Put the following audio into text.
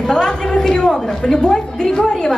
Талантливый хореограф Любовь Григорьева.